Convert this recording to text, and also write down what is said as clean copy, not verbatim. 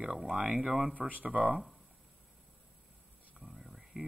Get a line going first of all. Let's go right over here.